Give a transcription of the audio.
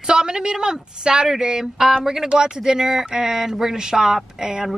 So I'm going to meet him on Saturday. We're going to go out to dinner and we're going to shop and we're